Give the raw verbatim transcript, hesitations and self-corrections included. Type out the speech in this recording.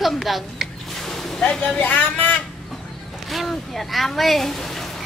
Không đừng. Đây cho bị am á. Em thiệt am ấy.